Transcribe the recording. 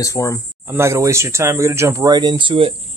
For him. I'm not going to waste your time. We're going to jump right into it.